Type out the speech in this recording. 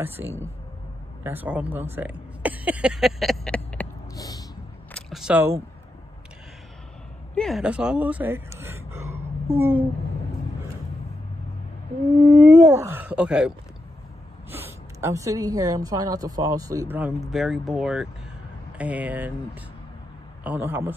Blessing. That's all I'm going to say. So, yeah, that's all I will say. Okay. I'm sitting here. I'm trying not to fall asleep, but I'm very bored. And I don't know how much